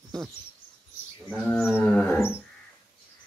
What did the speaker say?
(no speech)